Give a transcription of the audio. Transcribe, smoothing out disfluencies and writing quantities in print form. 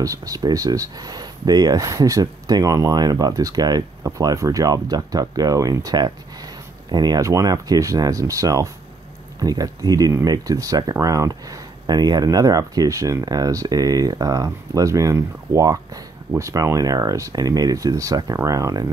Spaces. There's a thing online about this guy applied for a job at DuckDuckGo in tech, and he has one application as himself, and he didn't make it to the second round. And he had another application as a lesbian walk with spelling errors, and he made it to the second round. And